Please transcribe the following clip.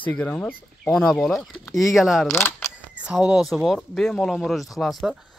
Sigirimiz ona bola, egalaridan savdosi bor, bemalol murojaat qilasizlar.